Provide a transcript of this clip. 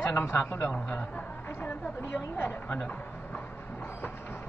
61 dah kalau nggak salah. S61 di Yongi ada? Ada.